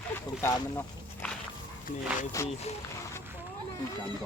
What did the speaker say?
สงสารมันเนาะ นี่ FC